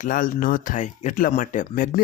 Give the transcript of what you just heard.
લાલ ન થાય એટલા માટે.